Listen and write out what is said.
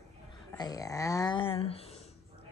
Ayan.